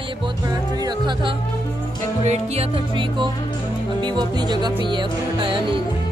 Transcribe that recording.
ये बहुत बड़ा ट्री रखा था, डेकोरेट किया था ट्री को, अभी वो अपनी जगह पे ही है, उसको हटाया नहीं।